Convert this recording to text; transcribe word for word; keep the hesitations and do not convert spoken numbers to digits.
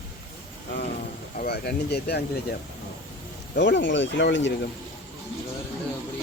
ஆ, அவ ரெண்டும் சேர்த்து அஞ்சு லட்சம். எவ்வளோ உங்களுக்கு செலவழிஞ்சிருக்கும்? அப்படி.